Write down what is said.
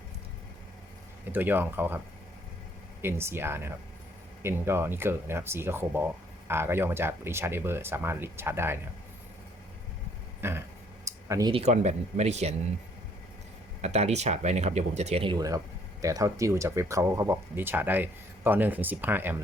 เป็นตัวย่อของเขาครับ NCR นะครับ N ก็นิกเกิลนะครับ C ก็โคบอล R ก็ย่อมาจาก Rechargeable สามารถ recharge ได้นะครับ อันนี้ที่ก้อนแบตไม่ได้เขียน อัตรา recharge ไว้นะครับ เดี๋ยวผมจะ test ให้ดูนะครับ แต่เท่าที่ดูจากเว็บเขาเขาบอก recharge ได้ต่อเนื่องถึง 15 แอมป์.